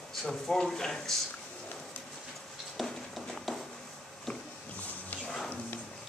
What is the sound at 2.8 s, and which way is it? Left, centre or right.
Music, centre.